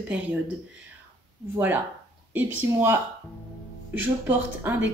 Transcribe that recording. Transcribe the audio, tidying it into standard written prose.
Période. Voilà. Et puis moi, je porte un des